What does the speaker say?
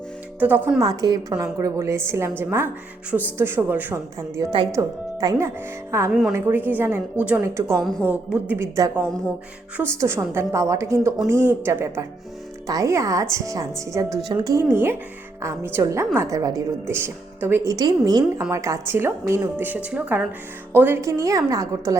তো তখন মাকে প্রণাম করে বলে এসেছিলাম যে মা, সুস্থ সবল সন্তান দিও, তাই তো, তাই না? আমি মনে করি কি জানেন, ওজন একটু কম হোক, বুদ্ধিবিদ্যা কম হোক, সুস্থ সন্তান পাওয়াটা কিন্তু অনেকটা ব্যাপার। তাই আজ শানসিজা দুজনকেই নিয়ে আমি চললাম মাতার বাড়ির উদ্দেশ্যে। তবে এটাই মেইন আমার কাজ ছিল, মেইন উদ্দেশ্য ছিল, কারণ ওদেরকে নিয়ে আমরা আগরতলা।